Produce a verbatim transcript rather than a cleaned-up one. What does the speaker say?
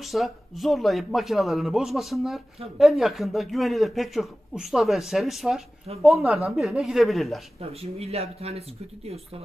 Zorlayıp makinalarını bozmasınlar. Tabii. En yakında güvenilir pek çok usta ve servis var. Tabii, Onlardan birine gidebilirler. Tabii şimdi illa bir tanesi kötü diye ustalar.